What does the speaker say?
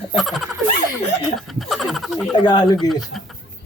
Yung Tagalog eh.